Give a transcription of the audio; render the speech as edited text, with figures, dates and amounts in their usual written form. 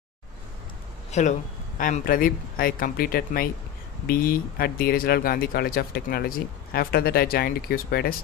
Hello, I am Pradeep. I completed my BE at Dhirajlal Gandhi College of Technology. After that, I joined QSpiders.